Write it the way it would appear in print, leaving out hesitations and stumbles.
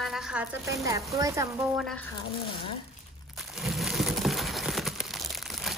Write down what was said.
นะคะจะเป็นแบบกล้วยจัมโบ้นะคะนี่นะ